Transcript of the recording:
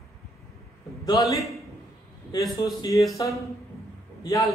दलित association या।